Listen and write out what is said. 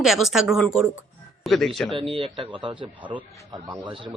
ব্যবস্থা গ্রহণ করুক। দেখছেন। বিষয়টা নিয়ে একটা কথা হচ্ছে, ভারত আর বাংলাদেশের।